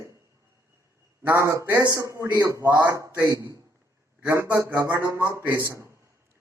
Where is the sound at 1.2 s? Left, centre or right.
Right.